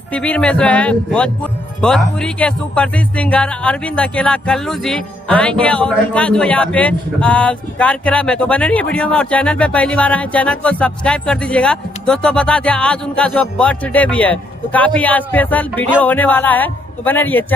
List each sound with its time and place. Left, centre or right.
0.1 s music: centre